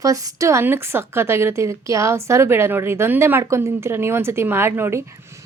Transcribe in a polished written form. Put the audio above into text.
First ಅನ್ನಕ್ಕೆ ಸಖತ್ತಾಗಿರುತ್ತೆ. ಇದಕ್ಕೆ ಯಾವ ಸಾರು ಬೇಡ ನೋಡಿರಿ, ಇದೊಂದೇ ಮಾಡ್ಕೊಂಡು ತಿಂತೀರ ನೀವು. ಒಂದ್ಸತಿ ಮಾಡಿ ನೋಡಿ.